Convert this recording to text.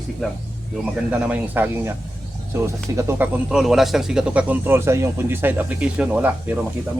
Basic lang. Pero maganda naman yung saging niya. So sa Sigatoka control, wala siyang Sigatoka control sa iyong fungicide application, wala. Pero makita mo.